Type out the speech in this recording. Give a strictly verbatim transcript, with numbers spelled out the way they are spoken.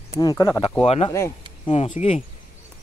Hmm, kana kadakuha na. Kani. Hmm, sige.